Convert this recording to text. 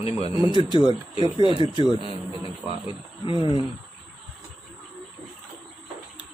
มันไม่เหมือน มันจืดๆเปรี้ยวๆจืด เป็นแตงกวาอุ๊ย ๆอืม